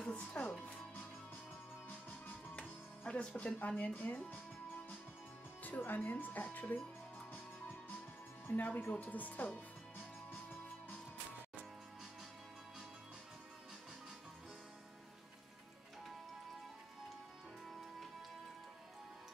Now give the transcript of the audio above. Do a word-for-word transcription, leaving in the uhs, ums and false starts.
The stove. I just put an onion in, two onions actually, and now we go to the stove.